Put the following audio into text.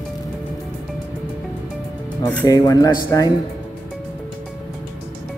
Okay, one last time.